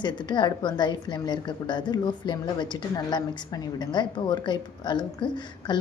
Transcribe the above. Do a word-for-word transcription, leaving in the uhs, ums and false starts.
சேர்த்துட்டு அடுப்பு வந்து ஹை ஃப்ளேமில் இருக்கக்கூடாது, லோ ஃப்ளேமில் வச்சுட்டு நல்லா மிக்ஸ் பண்ணி விடுங்க. இப்போ ஒரு கை அளவுக்கு கல்.